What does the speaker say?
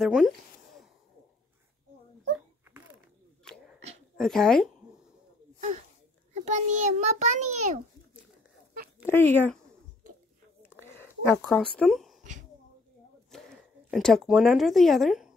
Other one. Okay. My bunny ear, my bunny ear. There you go. Now cross them and tuck one under the other.